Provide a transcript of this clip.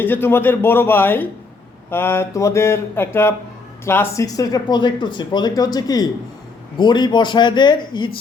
এই যে তোমাদের বড় ভাই তোমাদের একটা ক্লাস 6-এর একটা প্রজেক্ট হচ্ছে। প্রজেক্টটা হচ্ছে কি, গরিব অসহায়দের ঈদ।